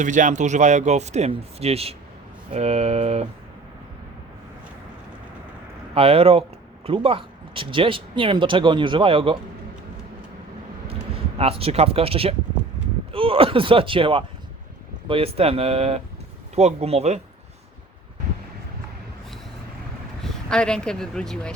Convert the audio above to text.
Widziałem, to używają go w tym, gdzieś aeroklubach, czy gdzieś. Nie wiem, do czego oni używają go. A strzykawka jeszcze się zacięła, bo jest ten tłok gumowy. Ale rękę wybrudziłeś.